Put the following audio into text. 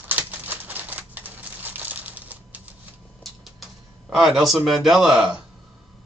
All right, Nelson Mandela.